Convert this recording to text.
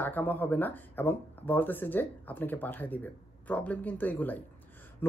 আকামা হবে না এবং বলতেছে যে আপনাকে পাঠিয়ে দিবে। প্রবলেম কিন্তু এগুলাই।